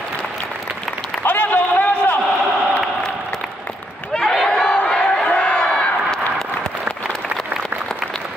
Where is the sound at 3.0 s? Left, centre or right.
Centre.